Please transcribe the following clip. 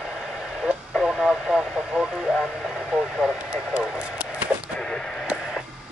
On Alpha from Hotel and 4 short of Echo.